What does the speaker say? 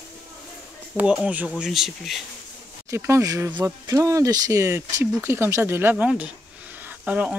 Ou à 11 euros, je ne sais plus. Des plantes, je vois plein de ces petits bouquets comme ça de lavande. Alors,